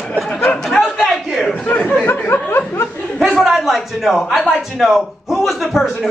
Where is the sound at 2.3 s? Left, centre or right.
Left.